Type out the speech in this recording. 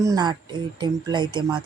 నాటి టెంపుల్ అయితే మాత్రం.